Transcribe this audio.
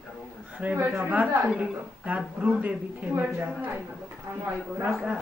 ხრებგა მართული დაბრუნდებით ემიგრანტებო. მაკა.